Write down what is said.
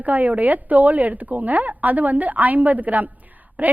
ஏலக்காயோடைய தோல் எடுத்துக்கோங்க. அது வந்து 50 கிராம்.